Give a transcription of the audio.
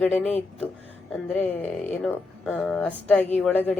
ಇತ್ತು. ಅಂದರೆ ಏನೋ ಅಷ್ಟಾಗಿ ಒಳಗಡೆ.